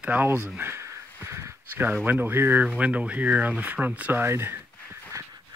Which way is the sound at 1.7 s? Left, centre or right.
Right.